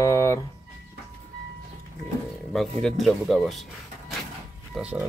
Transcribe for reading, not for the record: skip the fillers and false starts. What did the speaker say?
Bangkunya tidak buka bos. Kita sana.